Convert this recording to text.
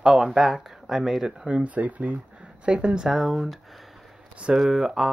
Oh, I'm back. I made it home safely. Safe and sound. So,